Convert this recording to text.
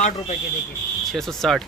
60 रुपए के देखिए। 660।